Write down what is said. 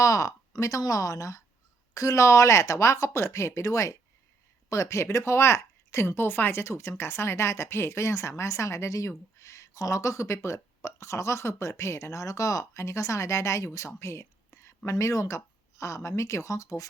ไม่ต้องรอเนาะ คือรอแหละ แต่ว่าก็เปิดเพจไปด้วย เปิดเพจไปด้วยเพราะว่าถึงโปรไฟล์จะถูกจำกัดสร้างรายได้ แต่เพจก็ยังสามารถสร้างรายได้ได้อยู่ ของเราก็คือเปิดเพจอะเนาะ แล้วก็อันนี้ก็สร้างรายได้ได้อยู่2เพจ มันไม่รวมกับมันไม่เกี่ยวข้องกับโปรไฟ